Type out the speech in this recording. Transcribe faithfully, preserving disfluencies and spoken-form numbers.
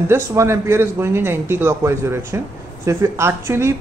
This one ampere is going in anti-clockwise direction. So if you actually